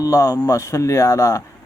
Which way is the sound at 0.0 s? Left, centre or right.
Left.